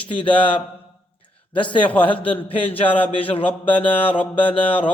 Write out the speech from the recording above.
De destê xwe hildin pênc cara bêjin Rabbena Rabbena.